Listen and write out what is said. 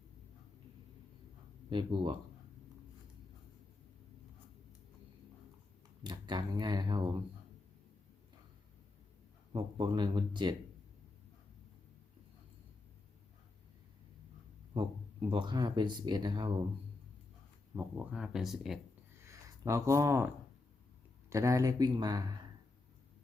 ไปบวก หลักการง่ายๆนะครับผม6บวก1เป็น7 6บวก5เป็น11นะครับผม6บวก5เป็น11เราก็ จะได้เลขวิ่งมา